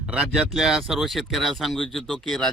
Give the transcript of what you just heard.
राज्यातल्या सर्व शेतकऱ्याला सांगू इच्छितो की.